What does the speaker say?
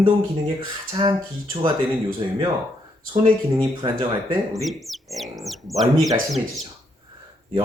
운동 기능의 가장 기초가 되는 요소이며 손의 기능이 불안정할 때 우리 멀미가 심해지죠.